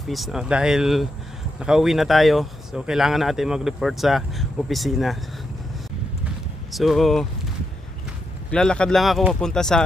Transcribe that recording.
Office, no? Dahil nakauwi na tayo, so kailangan natin mag-report sa opisina. So lalakad lang ako papunta sa